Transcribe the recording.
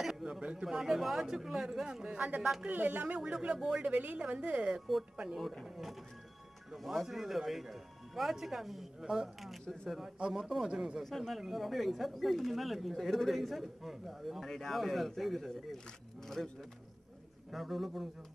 அந்த வாட்சுக்குள்ள இருக்க அந்த அந்த பக்கிள் எல்லாமே உள்ளுக்குள்ள கோல்டு, வெளியில வந்து கோட் பண்ணிருக்காங்க. வாட்ச் காமி. அது மொத்தமாக வச்சுக்கோங்க சார். அப்படியே வைங்க சார். கொஞ்சம் மேலே எடுத்துட்டு வைங்க sir. Thank you sir. அப்படியே உள்ள போடுங்க சார்.